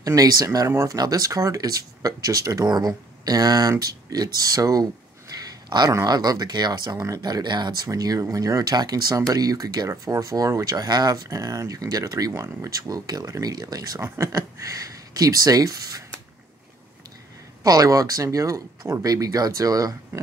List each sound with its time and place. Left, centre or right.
0.0 s speech: right
5.3 s a sound: right
6.0 s speech: right
11.2 s speech: right
14.0 s speech: right
17.6 s speech: right